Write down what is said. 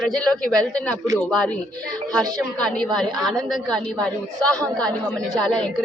ప్రజల్లోకి వెళ్తున్నప్పుడు వారి హర్షం కానీ, వారి ఆనందం కానీ, వారి ఉత్సాహం కానీ మమ్మల్ని చాలా ఎంకరేజ్.